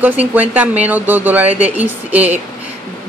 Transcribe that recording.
50 menos 2 dólares de